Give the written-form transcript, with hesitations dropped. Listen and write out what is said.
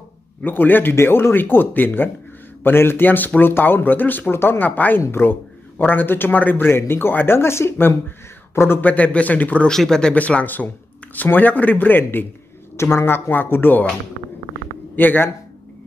Lu kuliah di DO lu ikutin kan? Penelitian 10 tahun, berarti lu 10 tahun ngapain, bro? Orang itu cuma rebranding kok. Ada nggak sih produk PT Best yang diproduksi PT Best langsung? Semuanya kan rebranding. Cuma ngaku-ngaku doang. Iya kan?